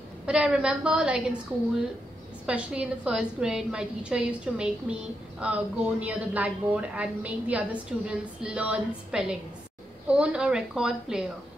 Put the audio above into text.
But I remember, like in school, especially in the first grade, my teacher used to make me go near the blackboard and make the other students learn spellings. Own a record player.